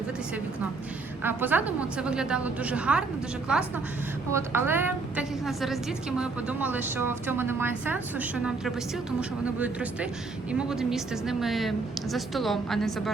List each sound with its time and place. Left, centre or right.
1.2 s a woman's voice: centre
4.3 s a woman's voice: centre